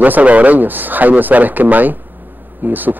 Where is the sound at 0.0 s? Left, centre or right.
Right.